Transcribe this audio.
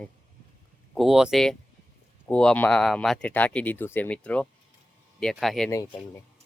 કૂવો છે, કૂવામાં માથે ઢાંકી દીધું છે મિત્રો, દેખાશે નહીં તમને.